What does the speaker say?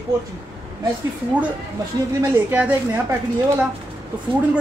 एक और चीज़, मैं इसकी फूड मछलियों के लिए मैं लेके आया था एक नया पैकेट ये वाला, तो फूड इनको।